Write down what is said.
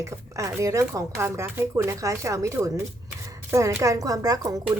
ในเรื่องของความรักให้คุณนะคะ ชาวมิถุน สถานการณ์ความรักของคุณ